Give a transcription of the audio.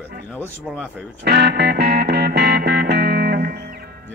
You know, this is one of my favorites.